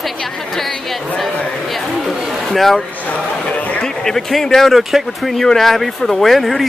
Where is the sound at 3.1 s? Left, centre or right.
Left.